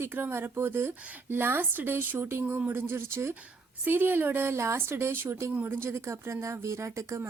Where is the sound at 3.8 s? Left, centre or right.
Right.